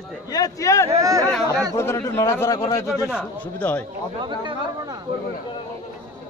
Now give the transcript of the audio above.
আপনি প্রধান একটু নড়াচড়া করায় যদি সুবিধা হয়।